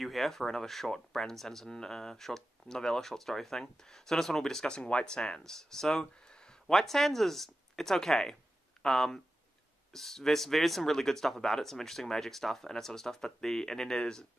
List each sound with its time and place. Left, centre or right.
0.0 s speech: centre
6.7 s speech: centre